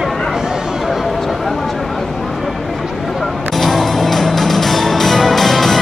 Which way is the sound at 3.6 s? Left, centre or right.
Centre.